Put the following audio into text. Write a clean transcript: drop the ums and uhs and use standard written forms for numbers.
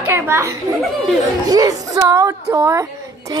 She's so tall.